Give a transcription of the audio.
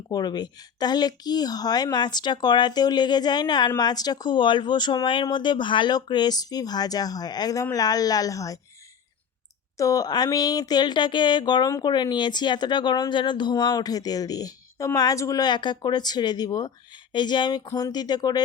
করবে। তাহলে কি হয়, মাছটা কড়াতেও লেগে যায় না, আর মাছটা খুব অল্প সময়ের মধ্যে ভালো ক্রিসপি ভাজা হয়, একদম লাল লাল হয়। তো আমি তেলটাকে গরম করে নিয়েছি, এতটা গরম যেন ধোঁয়া ওঠে তেল দিয়ে। তো মাছগুলো এক এক করে ছেড়ে দিব। এই যে আমি খুন্তিতে করে।